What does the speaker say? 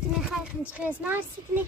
می‌خوای خنچخیز ما عرسی کنی.